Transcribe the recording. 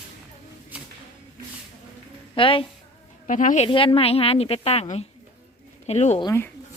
เฮ้ย ไปเท้าเห็ดเฮือนใหม่ฮะนี่ไปตั้งนี่ ให้ลูกนี่